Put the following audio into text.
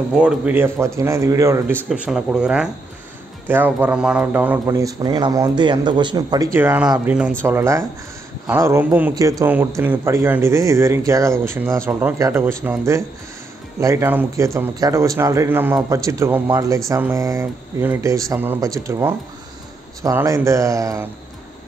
Board PDF பார்த்தீங்கன்னா இந்த வீடியோவோட டிஸ்கிரிப்ஷனில் கொடுக்குறேன். தேவைப்படுற மாணவர் டவுன்லோட் பண்ணி யூஸ் பண்ணிங்க. நம்ம வந்து எந்த கொஷினும் படிக்க வேணாம் அப்படின்னு வந்து சொல்லலை. ஆனால் ரொம்ப முக்கியத்துவம் கொடுத்து நீங்கள் படிக்க வேண்டியது இது வரைக்கும் கேட்காத கொஷின் தான் சொல்கிறோம். கேட்ட கொஷினை வந்து லைட்டான முக்கியத்துவம். கேட்ட கொஷின் ஆல்ரெடி நம்ம படிச்சுட்ருப்போம், model exam, unit எக்ஸாம்லாம் படிச்சுட்ருப்போம். ஸோ அதனால் இந்த